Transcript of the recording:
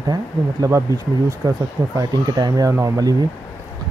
हैं, जो मतलब आप बीच में यूज़ कर सकते हैं फाइटिंग के टाइम या नॉर्मली भी।